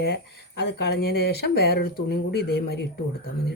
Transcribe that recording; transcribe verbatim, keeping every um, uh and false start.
അത് കളഞ്ഞതിന് ശേഷം വേറൊരു തുണിയും കൂടി ഇതേമാതിരി ഇട്ട് കൊടുത്താൽ മതി.